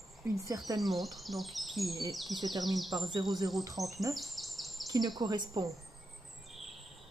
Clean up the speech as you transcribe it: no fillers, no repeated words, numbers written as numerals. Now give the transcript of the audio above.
Une certaine montre, donc qui se termine par 0039, qui ne correspond.